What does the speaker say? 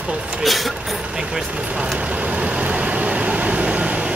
Street in Christmas time.